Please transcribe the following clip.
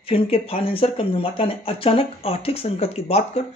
Film के financer कम निर्माता ने अचानक आर्थिक संकट की बात कर।